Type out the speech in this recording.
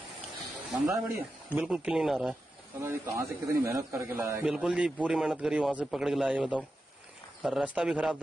बन रहा है बढ़िया, बिल्कुल क्लीन आ रहा है। चलो जी, कहाँ से कितनी मेहनत करके लाया है? बिल्कुल जी, पूरी मेहनत करी, वहाँ से पकड़ के लाए। बताओ, और रास्ता भी खराब।